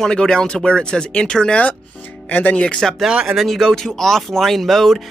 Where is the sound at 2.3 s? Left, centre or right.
Left.